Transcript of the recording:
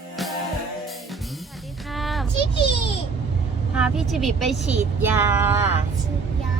สวัสดีค่ะ ชิกิ พาพี่ชิบิไปฉีดยา ฉีดยา。